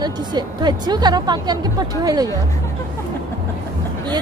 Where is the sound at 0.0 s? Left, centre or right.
Centre.